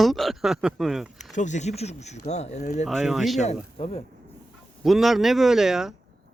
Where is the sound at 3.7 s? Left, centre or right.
Left.